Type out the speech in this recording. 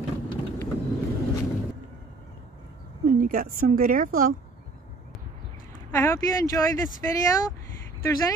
And you got some good airflow. I hope you enjoyed this video. If there's any